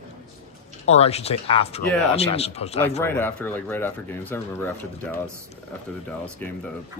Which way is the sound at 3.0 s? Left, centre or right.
Centre.